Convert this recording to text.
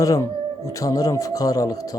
Utanırım, utanırım fıkaralıktan.